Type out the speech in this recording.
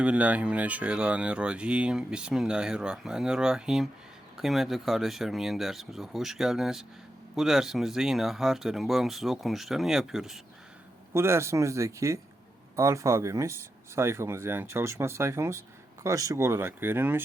Bismillahirrahmanirrahim. Bismillahirrahmanirrahim. Kıymetli kardeşlerim, yeni dersimize hoş geldiniz. Bu dersimizde yine harflerin bağımsız okunuşlarını yapıyoruz. Bu dersimizdeki alfabemiz, sayfamız yani çalışma sayfamız karışık olarak verilmiş.